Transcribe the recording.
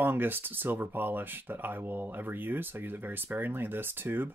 Strongest silver polish that I will ever use. I use it very sparingly. This tube.